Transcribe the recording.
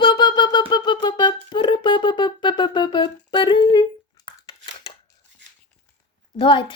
Давайте.